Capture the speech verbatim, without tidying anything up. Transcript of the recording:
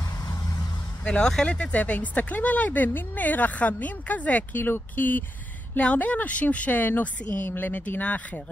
ולא אוכלת את זה, והם מסתכלים עליי במין רחמים כזה, כאילו, כי להרבה אנשים שנוסעים למדינה אחרת,